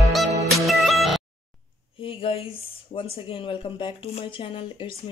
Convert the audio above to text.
Hey guys, once again welcome back to my channel. It's me.